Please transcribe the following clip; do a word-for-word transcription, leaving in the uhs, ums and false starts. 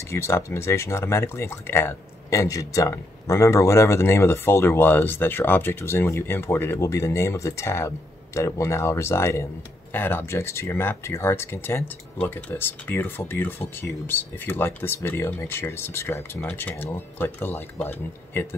Executes optimization automatically and click Add. And you're done. Remember, whatever the name of the folder was that your object was in when you imported it will be the name of the tab that it will now reside in. Add objects to your map to your heart's content. Look at this beautiful, beautiful cubes. If you like this video, make sure to subscribe to my channel, click the like button, hit the